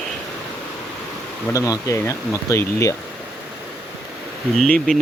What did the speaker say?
ഇവിടെ നോക്കി കഴിഞ്ഞാൽ മൊത്തം ഇല്ല, ഇല്ലയും പിന്നെ.